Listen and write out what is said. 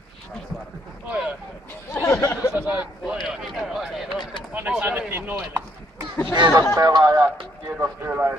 Onneksi annettiin noille. Kiitos pelaajat, kiitos yleisö.